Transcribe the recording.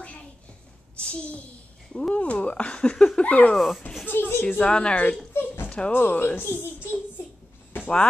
Okay. Cheese. Ooh. She's on her toes. Cheesy, cheesy. Wow.